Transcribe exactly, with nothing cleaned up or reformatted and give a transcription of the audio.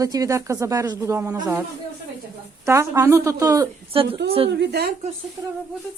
Ті відерка забереш додому назад. Я вже витягла. Та? А ну то, то це, Ну, то це відерко ще треба буде.